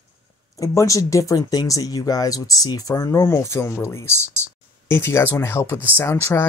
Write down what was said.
A bunch of different things that you guys would see for a normal film release. If you guys want to help with the soundtrack,